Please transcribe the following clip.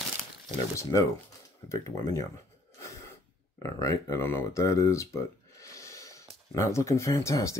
And there was no Victor Wembanyama. All right, I don't know what that is, but not looking fantastic.